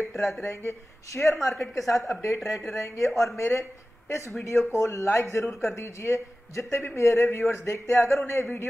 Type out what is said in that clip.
रहते रहेंगे, share market के साथ अपडेट रहते रहेंगे। और मेरे इस वीडियो को लाइक ज़रूर कर दीजिए। जितने भी मेरे व्यूअर्स देखते हैं, अगर उन्हें वीडियो